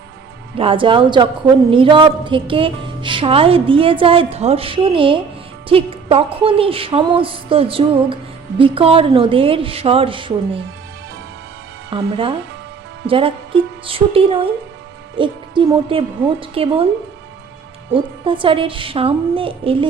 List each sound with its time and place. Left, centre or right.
0.5 s speech: right
11.9 s speech: right
17.9 s speech: right